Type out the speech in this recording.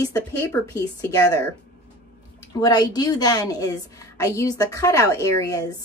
Piece the paper piece together. What I do then is I use the cutout areas.